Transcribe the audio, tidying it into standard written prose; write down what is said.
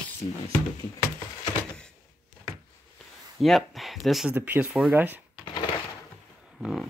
It's nice looking. Yep, this is the PS4, guys.